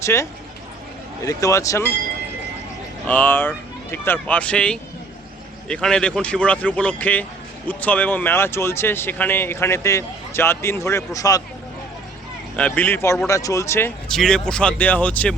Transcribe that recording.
দেখতে পাচ্ছেন। আর ঠিক তার পাশেই এখানে দেখুন শিবরাত্রি উপলক্ষে উৎসব এবং মেলা চলছে। সেখানে এখানেতে 4 দিন ধরে প্রসাদ বিলির পর্বটা চলছে। চিড়ে প্রসাদ দেওয়া হচ্ছে।